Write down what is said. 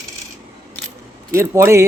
এরপরে।